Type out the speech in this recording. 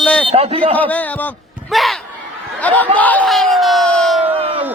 ঠিক হবে এবং গোল হলো না।